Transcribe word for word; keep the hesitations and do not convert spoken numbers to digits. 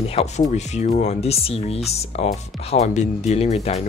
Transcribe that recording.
Helpful with you on this series of how I've been dealing with dino.